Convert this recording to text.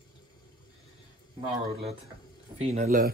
Gnáthrud le fíona le.